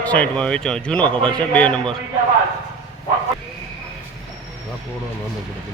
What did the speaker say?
60માં વેચાણ. જૂનો કપાસ છે, 2 નંબર.